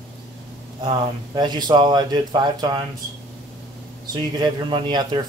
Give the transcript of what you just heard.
As you saw, I did 5 times, so you could have your money out there.